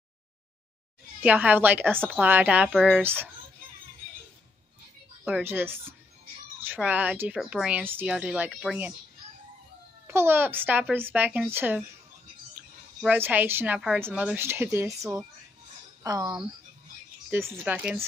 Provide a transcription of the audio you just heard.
Do y'all have like a supply of diapers or just try different brands? Do y'all do like bringing Pullip's diapers back into rotation? I've heard some others do this. So this is back in.